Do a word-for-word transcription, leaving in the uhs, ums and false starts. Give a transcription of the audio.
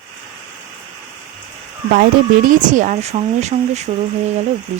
বাইরে বেরিয়েছি আর সঙ্গে সঙ্গে শুরু হয়ে গেল বৃষ্টি।